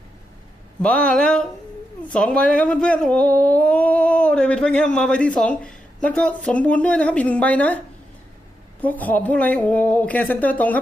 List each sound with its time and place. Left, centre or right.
0.8 s speech: centre
8.8 s a woman's voice: centre